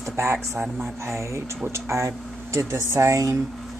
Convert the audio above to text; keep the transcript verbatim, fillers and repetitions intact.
The back side of my page, which I did the same.